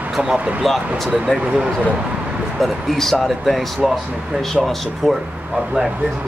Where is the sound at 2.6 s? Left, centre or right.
Centre.